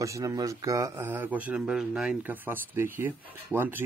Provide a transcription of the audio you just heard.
Question number 9 का first देखिए, 1 3।